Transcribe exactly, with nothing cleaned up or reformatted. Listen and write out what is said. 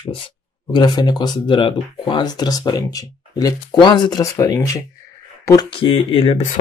O grafeno é considerado quase transparente. Ele é quase transparente porque ele absorve.